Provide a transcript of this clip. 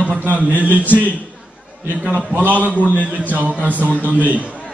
విశాఖపట్నం నీళ్లిచ్చి ఇక్కడ పొలాలకు కూడా నీళ్లిచ్చే అవకాశం ఉంటుంది.